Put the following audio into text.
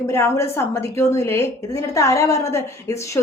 രാഹുൽ അത് സമ്മതിക്കുമൊന്നുമില്ലേ? ഇത് നിന്റെ അടുത്ത് ആരാ പറഞ്ഞത്? ഇത്?